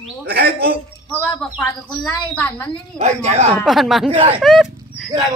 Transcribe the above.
แล้วใครปลูก เพราะว่าบอกปลาเป็นคนไล่บ้านมันนี่ เฮ้ยแกป่ะ บ้านมัน ชื่ออะไรชื่ออะไร